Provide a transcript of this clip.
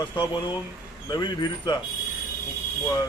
प्रस्ताव बनवून नवीन विहिरीचा.